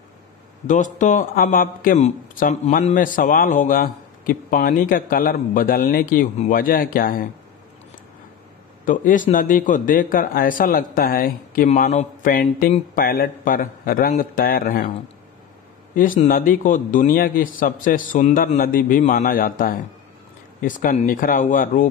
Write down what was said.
दोस्तों, अब आपके मन में सवाल होगा कि पानी का कलर बदलने की वजह क्या है। तो इस नदी को देखकर ऐसा लगता है कि मानो पेंटिंग पैलेट पर रंग तैर रहे हों। इस नदी को दुनिया की सबसे सुंदर नदी भी माना जाता है। इसका निखरा हुआ रूप।